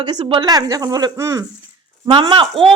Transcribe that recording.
কিছু বললে আমি যখন বলবো মাম্মা।